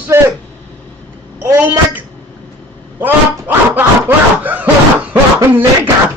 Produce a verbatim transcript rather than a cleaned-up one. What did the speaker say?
Shit! Oh my god! Oh, oh, oh, oh, oh, nigga!